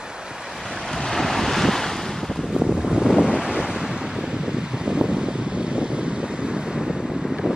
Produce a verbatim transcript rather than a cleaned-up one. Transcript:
(no speech)